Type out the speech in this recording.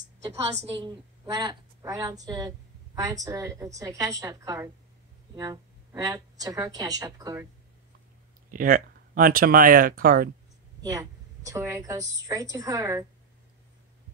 Depositing right onto the Cash App card, you know, right out to her Cash App card. Yeah, onto my card. Yeah, to where it goes straight to her.